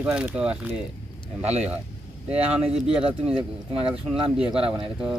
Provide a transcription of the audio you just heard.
করালে তো আসলে ভালোই হয়। তো এখন এই যে বিয়েটা তুমি যে তোমার কাছে শুনলাম বিয়ে করাবো না, এটা তো।